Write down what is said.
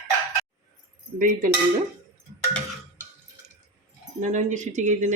ಬೇಯ್ತುಂಡು. ನಾನೊಂಜಿ ಸುತ್ತಿಗೆ ಇದನ್ನ.